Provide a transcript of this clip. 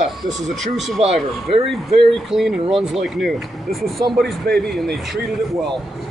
This is a true survivor. Very, very clean and runs like new. This was somebody's baby and they treated it well.